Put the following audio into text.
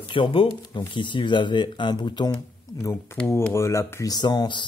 Turbo. Donc ici vous avez un bouton donc pour la puissance.